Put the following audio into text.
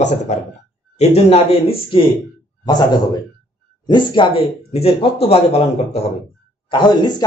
বাঁচাতে পারবে না। এর জন্য আগে নিজকে বাঁচাতে হবে, নিজকে আগে নিজের কর্তব্য আগে পালন করতে হবে। তাহলে নিজকে।